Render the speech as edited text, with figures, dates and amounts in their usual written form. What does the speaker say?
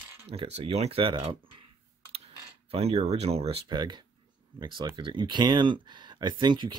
Okay, so yoink that out. Find your original wrist peg. Makes life easier. You can, I think you